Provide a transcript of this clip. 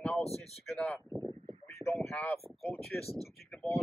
Now since we don't have coaches to kick the ball.